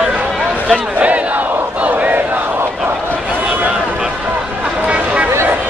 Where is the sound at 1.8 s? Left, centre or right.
Right.